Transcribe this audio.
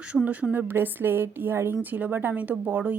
সুন্দর সুন্দর bracelet, earring ছিল, বাট আমি তো বড়।